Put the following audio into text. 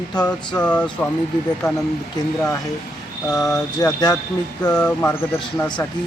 इथंच स्वामी विवेकानंद केंद्र आहे, जे आध्यात्मिक मार्गदर्शनासाठी.